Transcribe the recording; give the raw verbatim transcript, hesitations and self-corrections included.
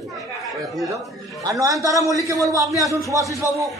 তুমি যাও। আর নয়নতারা মল্লিককে বলবো আপনি আসুন, শুভাশিস বাবু।